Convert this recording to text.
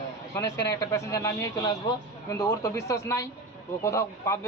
সন্দেশখালী একটা প্যাসেঞ্জার নামিয়ে চলে আসবো, কিন্তু ওর তো বিশ্বাস নাই, ও কোথাও পাবে।